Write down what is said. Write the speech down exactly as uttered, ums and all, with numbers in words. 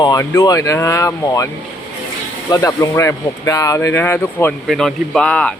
อนด้วยนะฮะ หมอน ระดับโรงแรม หก ดาวเลยนะฮะทุกคนไปนอนที่บ้าน